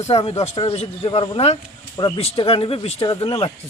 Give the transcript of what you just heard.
আমি 10 টাকার বেশি দিতে পারবো না, ওরা 20 টাকা নেবে, 20 টাকার জন্য মারতেছে।